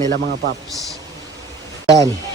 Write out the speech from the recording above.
Nila, mga paps. Yan.